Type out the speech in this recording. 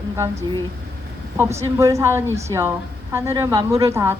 금강지위 법신불 사은이시여 하늘은 만물을 다.